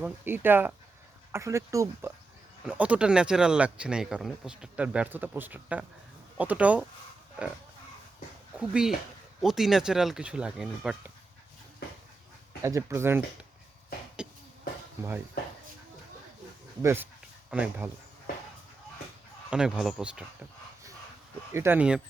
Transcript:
এবং এইটা আসলে একটু মানে অতটা ন্যাচারাল লাগছে না, এই কারণে পোস্টারটার ব্যর্থতা। পোস্টারটা অতটাও খুবই অতি ন্যাচারাল কিছু লাগেনি, but as a present ভাই বেস্ট, অনেক ভালো, অনেক ভালো পোস্টারটা। তো এটা নিয়ে।